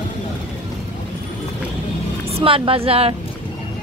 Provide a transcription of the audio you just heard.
Smart Bazar.